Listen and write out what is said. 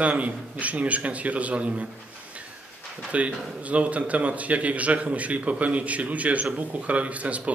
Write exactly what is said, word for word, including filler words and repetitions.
Niż inni mieszkańcy Jerozolimy. Tutaj znowu ten temat, jakie grzechy musieli popełnić ci ludzie, że Bóg ukarał ich w ten sposób.